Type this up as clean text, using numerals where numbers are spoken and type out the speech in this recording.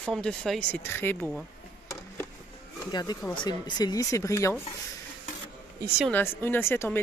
Forme de feuille, c'est très beau, hein. Regardez comment c'est lisse et brillant. Ici, on a une assiette en